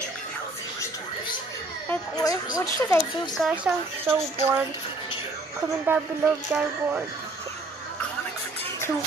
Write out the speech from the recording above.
Like, what should I do, guys? I'm so bored. Comment down below if you're bored. Too.